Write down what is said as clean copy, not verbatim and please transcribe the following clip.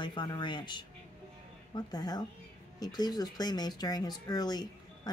Life on a ranch. What the hell? He pleased his playmates during his early.